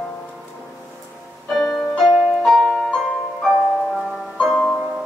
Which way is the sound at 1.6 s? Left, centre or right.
Centre.